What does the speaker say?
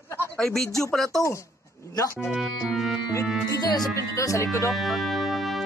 Ay, video pala to. No. Dito na sa pinto sa likod oh.